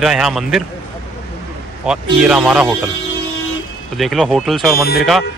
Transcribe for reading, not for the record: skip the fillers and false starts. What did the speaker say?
रहा यहाँ मंदिर और ये रहा हमारा होटल। तो देख लो होटल से और मंदिर का।